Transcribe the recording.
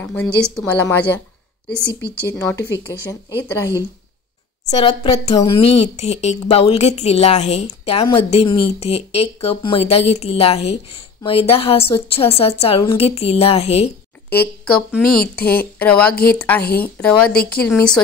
म्हणजेच तुम्हाला माझ्या रेसिपीचे नोटिफिकेशन येत राहील. सर्वात प्रथम मी इथे एक बाउल घेतलेला आहे, त्यामध्ये मी इथे 1 कप मैदा घेतलेला आहे. मैदा हा स्वच्छ असा चाळून घेतलेला आहे. 1 कप मी इथे रवा घेत आहे. रवा देखील मी स्वच्छ.